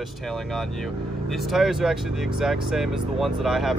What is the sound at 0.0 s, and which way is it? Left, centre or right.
Speech, centre.